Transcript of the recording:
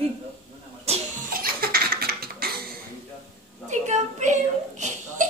Ce copil!